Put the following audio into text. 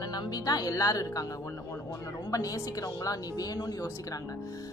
நம்பி தான் எல்லாரும் இருக்காங்க. ஒன்று ரொம்ப நேசிக்கிறவங்களாம் நீ வேணும்னு யோசிக்கிறாங்க.